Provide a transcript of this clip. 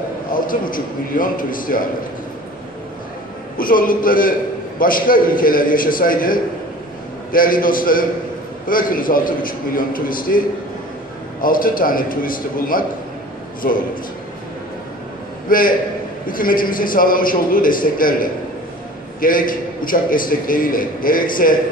6,5 milyon turisti ağırladık. Bu zorlukları başka ülkeler yaşasaydı, değerli dostlarım, bırakınız 6,5 milyon turisti, 6 tane turisti bulmak zor olurdu. Ve hükümetimizin sağlamış olduğu desteklerle, gerek uçak destekleriyle, gerekse